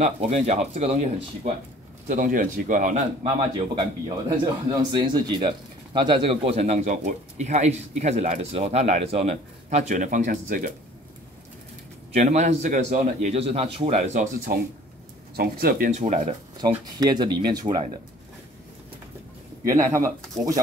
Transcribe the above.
那我跟你讲哈，这个东西很奇怪，这东西很奇怪哈。那妈妈姐我不敢比哦，但是我这种实验室级的，它在这个过程当中，我一开始来的时候，它来的时候呢，它卷的方向是这个，卷的方向是这个的时候呢，也就是它出来的时候是从这边出来的，从贴着里面出来的。原来他们我不晓。